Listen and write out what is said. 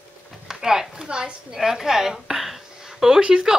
Right. Okay. Oh, she's got